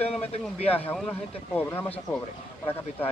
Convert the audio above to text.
No meten un viaje a una gente pobre, una masa pobre, para la capital.